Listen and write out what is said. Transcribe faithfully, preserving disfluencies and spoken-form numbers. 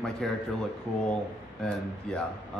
My character look cool, and yeah.